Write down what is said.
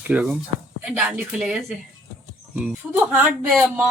কিরকম? ডান্ডি খুলে গেছে। শুধু হাঁটবে।